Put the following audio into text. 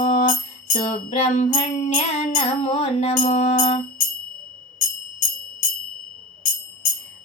Subrahmanya Namo Namo.